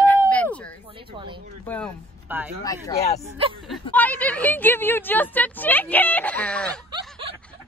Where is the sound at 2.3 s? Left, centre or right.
Centre.